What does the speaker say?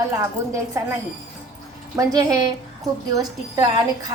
लागून द्यायचा नाही, म्हणजे हे खूप दिवस टिकतं आणि.